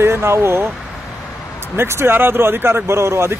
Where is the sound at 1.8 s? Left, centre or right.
Right.